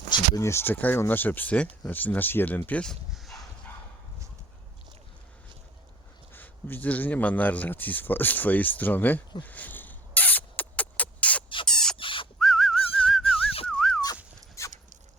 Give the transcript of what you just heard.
Czy to nie szczekają nasze psy? Znaczy nasz jeden pies? Widzę, że nie ma narracji z twojej strony.